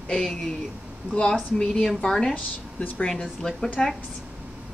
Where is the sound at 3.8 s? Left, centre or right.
Centre.